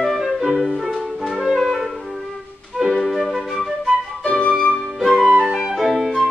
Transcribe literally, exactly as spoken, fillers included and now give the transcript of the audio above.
(no speech)